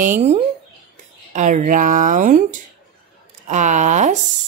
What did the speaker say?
Around us.